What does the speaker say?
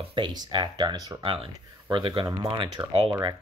A base at Dinosaur Island, where they're going to monitor all our